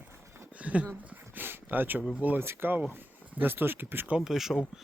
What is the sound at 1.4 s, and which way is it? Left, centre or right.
Speech, right.